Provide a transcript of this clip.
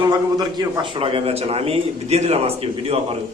কবুতর কি 500 টাকা বেচেন, আমি দিয়ে দিলাম আজকে ভিডিও অফারে।